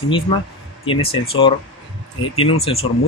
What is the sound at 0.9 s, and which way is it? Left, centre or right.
Speech, centre.